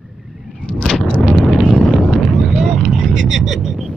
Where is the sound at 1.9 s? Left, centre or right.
Centre.